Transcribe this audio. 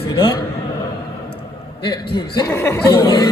네, 둘, 셋.